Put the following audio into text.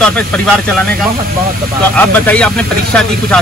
तौर पर परिवार चलाने का? बहुत बहुत। तो आप बताइए, आपने परीक्षा दी, कुछ।